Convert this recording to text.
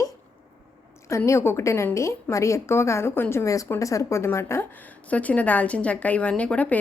అన్నీ ఒక్కొక్కటేనండి, మరీ ఎక్కువ కాదు, కొంచెం వేసుకుంటే సరిపోద్ది అన్నమాట. సో చిన్న దాల్చిన చెక్క ఇవన్నీ కూడా.